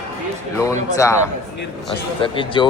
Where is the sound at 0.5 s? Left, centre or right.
Centre.